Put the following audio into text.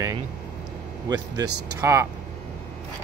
With this top.